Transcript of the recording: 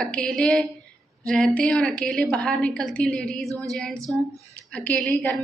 अकेले रहते हैं और अकेले बाहर निकलती हैं, लेडीज़ हों जेंट्स हों, अकेले ही घर।